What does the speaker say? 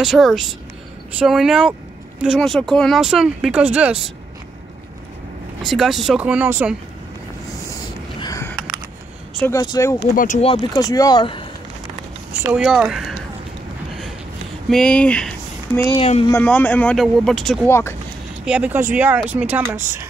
That's hers. So right now, this one's so cool and awesome because this. See guys, it's so cool and awesome. So guys, today we're about to walk because we are. So we are. Me and my mom and my dad, we're about to take a walk. Yeah, because we are. It's me, Thomas.